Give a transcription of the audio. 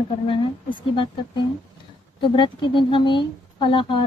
करना है इसकी बात करते हैं। तो व्रत के दिन हमें फलाहार।